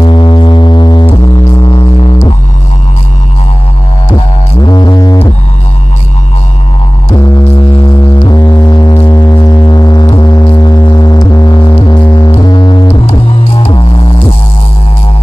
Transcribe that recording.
(no speech)